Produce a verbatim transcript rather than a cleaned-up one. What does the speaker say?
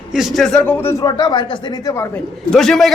Strasser কবুতর জোড়াটা ভাইয়ের কাছ থেকে নিতে পারবেন। জসিম ভাই।